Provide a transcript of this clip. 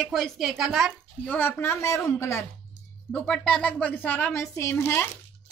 देखो इसके कलर, यो है अपना मैरून कलर, दुपट्टा लगभग सारा में सेम है।